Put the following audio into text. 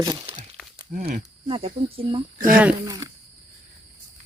น่าจะเพิ่งกินมั้ง แม่น